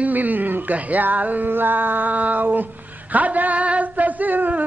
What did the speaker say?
منك يا الله خدست سر.